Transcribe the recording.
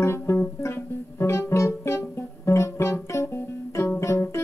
(no speech)